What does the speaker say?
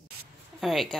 Alright guys.